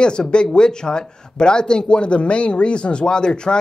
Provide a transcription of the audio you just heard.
It's a big witch hunt, but I think one of the main reasons why they're trying